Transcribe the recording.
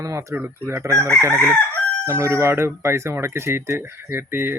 മാത്രമേ ഉള്ളൂ. പുതിയതായിട്ട് ഇറങ്ങുന്നവരൊക്കെ ആണെങ്കിലും നമ്മൾ ഒരുപാട് പൈസ മുടക്കി ഷീറ്റ് കെട്ടി.